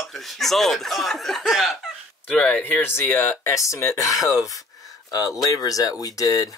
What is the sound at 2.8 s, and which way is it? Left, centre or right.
Speech, left.